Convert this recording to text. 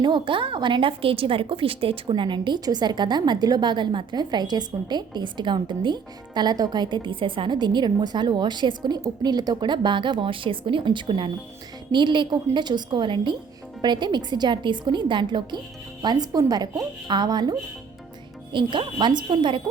నేను ఒక 1.5 kg వరకు ఫిష్ తెచ్చుకున్నానండి. చూసారు కదా, మధ్యలో భాగాలు మాత్రమే ఫ్రై చేసుకుంటే టేస్ట్గా ఉంటుంది. తల తోక అయితే తీసేసాను. దీన్ని 2-3 సార్లు వాష్ చేసుకుని ఉప్పు నీళ్ళతో కూడా బాగా వాష్ చేసుకుని ఉంచుకున్నాను. నీరు లేకుండా చూసుకోవాలండి. ఇప్పుడైతే మిక్సీ జార్ తీసుకుని దాంట్లోకి 1 స్పూన్ వరకు ఆవాలు, ఇంకా 1 స్పూన్ వరకు